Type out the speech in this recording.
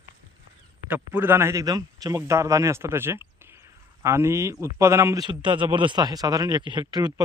टप्पूर दाणे आहेत, एकदम चमकदार दाणे असतात त्याचे आणि उत्पादनामध्ये सुद्धा जबरदस्त आहे. साधारण एक हेक्टरी उत्पादन.